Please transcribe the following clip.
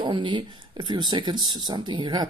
Only a few seconds something here happened.